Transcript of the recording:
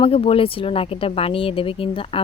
আমাকে বলেছিল নাকেরটা বানিয়ে দেবে, কিন্তু।